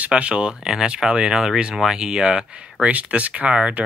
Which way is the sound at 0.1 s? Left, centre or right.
Right.